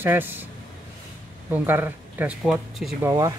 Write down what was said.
Proses bongkar dashboard sisi bawah.